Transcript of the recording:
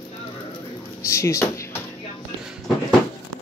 Excuse me.